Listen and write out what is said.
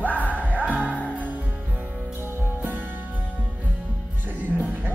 Said you didn't care.